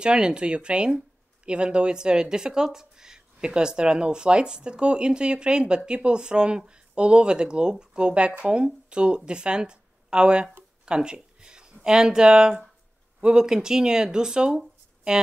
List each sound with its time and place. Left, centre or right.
0.0 s speech: right